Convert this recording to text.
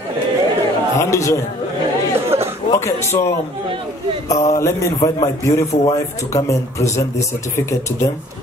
Handizvo. Okay, so let me invite my beautiful wife to come and present this certificate to them.